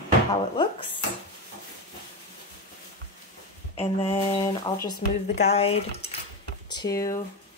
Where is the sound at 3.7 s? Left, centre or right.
Centre.